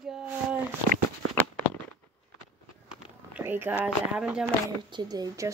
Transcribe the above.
Hey guys, I haven't done my hair today. Just